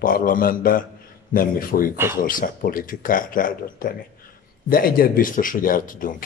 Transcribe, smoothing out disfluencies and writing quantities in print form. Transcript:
Parlamentbe, nem mi fogjuk az országpolitikát eldönteni. De egyet biztos, hogy el tudunk.